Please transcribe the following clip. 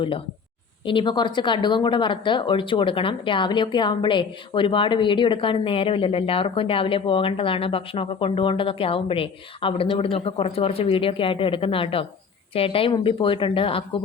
ഇനിയിപ്പോൾ കുറച്ച് കടുകും കൂടെ വറുത്ത് ഒഴിച്ചു കൊടുക്കണം. രാവിലെയൊക്കെ ആകുമ്പോഴേ ഒരുപാട് വീഡിയോ എടുക്കാനും നേരമില്ലല്ലോ. എല്ലാവർക്കും രാവിലെ പോകേണ്ടതാണ്, ഭക്ഷണമൊക്കെ കൊണ്ടുപോകേണ്ടതൊക്കെ ആകുമ്പോഴേ അവിടുന്ന് ഇവിടുന്നൊക്കെ കുറച്ച് കുറച്ച് വീഡിയോ ഒക്കെ ആയിട്ട് എടുക്കുന്ന കേട്ടോ. ചേട്ടായി മുമ്പിൽ പോയിട്ടുണ്ട്, അക്കു.